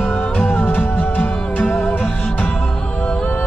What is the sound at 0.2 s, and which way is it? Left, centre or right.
Music, left.